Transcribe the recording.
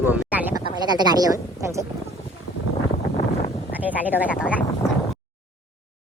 चालले पप्पा पहिले चालते गाडी घेऊन त्यांची. आता हे चालले दोघं जातो का.